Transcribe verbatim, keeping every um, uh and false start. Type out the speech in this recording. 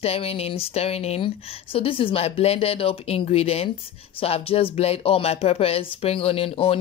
Stirring in, stirring in. So this is my blended up ingredients. So I've just blended all my peppers, spring onion, onion.